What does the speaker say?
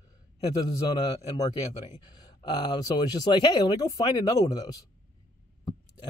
Gente de Zona and Marc Anthony. So it's just like, hey, let me go find another one of those.